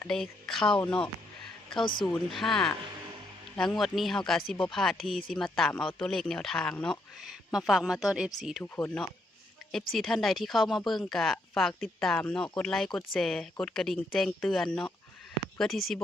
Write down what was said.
ໄດ້ເຂົ້າเนาะ 905 ແລະ ງວดນີ້ເຮົາกะสิบ่พลาดที่สิมาตามเอาตัวเลขแนวทางเนาะ มาฝากมาต้อน FC ทุกคนเนาะ FC ท่านใดที่เข้ามาเบิ่งกะฝากติดตามเนาะ กดไลค์ กดแชร์ กดกระดิ่งแจ้งเตือนเนาะ เพื่อที่สิ